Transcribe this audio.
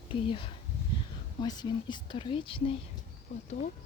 Київ. Ось він історичний Подол.